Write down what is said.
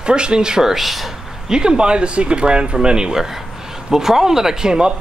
First things first, you can buy the Sika brand from anywhere. The problem that I came up